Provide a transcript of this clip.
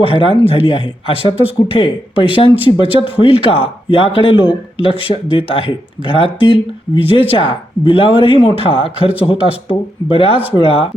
हैराण झाली आहे. अशातच कुठे पैशांची बचत होईल का याकडे लोक लक्ष देत आहे. घरातील विजेच्या बिलावरही मोठा खर्च होत असतो. बऱ्याच वेळा.